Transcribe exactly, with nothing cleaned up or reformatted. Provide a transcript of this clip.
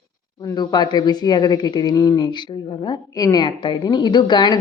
ಒಂದು ಪಾತ್ರೆ ಬಿಸಿ ಆಗೋದಕ್ಕೆ ಇಟ್ಟಿದ್ದೀನಿ. ನೆಕ್ಸ್ಟು ಇವಾಗ ಎಣ್ಣೆ ಹಾಕ್ತಾಯಿದ್ದೀನಿ. ಇದು ಗಾಣದ.